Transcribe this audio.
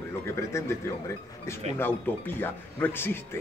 Lo que pretende este hombre es una utopía, no existe.